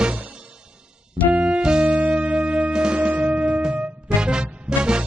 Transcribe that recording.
(no speech)